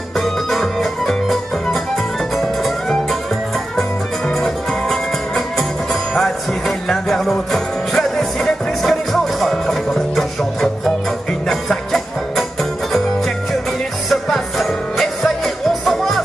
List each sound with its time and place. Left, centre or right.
0.2 s music: centre
4.3 s music: centre
6.9 s music: centre
14.0 s music: centre